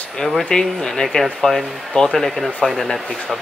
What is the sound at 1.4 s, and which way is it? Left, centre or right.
Speech, centre.